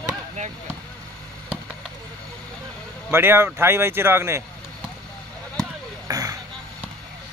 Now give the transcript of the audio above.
बढ़िया उठाई भाई चिराग ने।